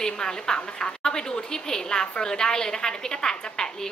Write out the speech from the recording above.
มาหรือเปล่านะคะเข้าไปดูที่เพจลาเฟอร์ได้เลยนะคะเดี๋ยวพี่กระต่ายจะแปะลิงก์